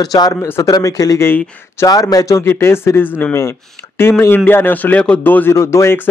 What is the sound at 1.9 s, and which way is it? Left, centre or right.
Speech, left.